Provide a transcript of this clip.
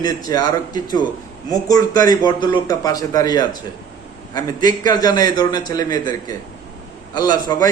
নিচ্ছে, আরো কিছু মুখোশধারী ভদ্রলোকটা পাশে দাঁড়িয়ে আছে। আমি ধিক্কার জানাই এই ধরনের ছেলে মেয়েদেরকে। আল্লাহ সবাই।